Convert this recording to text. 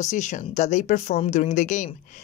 Position that they perform during the game.